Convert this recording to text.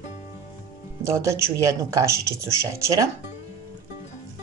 Dodat ću jednu kašičicu šećera.